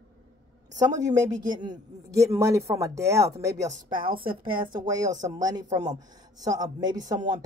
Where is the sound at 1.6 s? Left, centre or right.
Centre.